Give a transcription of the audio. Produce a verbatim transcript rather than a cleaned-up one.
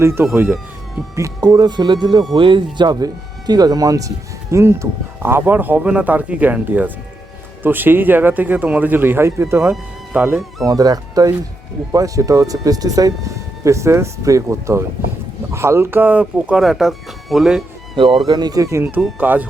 তো হয়ে যায়। পিক করে ফেলে দিলে হয়ে যাবে, ঠিক আছে, মানছি, কিন্তু আবার হবে না তার কি গ্যারান্টি আছে? তো সেই জায়গা থেকে তোমাদের যে রেহাই পেতে হয়, তাহলে তোমাদের একটাই উপায়, সেটা হচ্ছে pesticide pesticide spray করতে হবে। হালকা পোকার অ্যাটাক হলে অর্গানিকে কিন্তু কাজ।